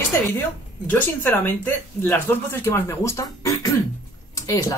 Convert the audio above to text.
Este vídeo, yo sinceramente, las dos voces que más me gustan es la